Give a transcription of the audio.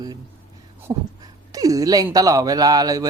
น ถือเล็งตลอดเวลาเลยเว้ย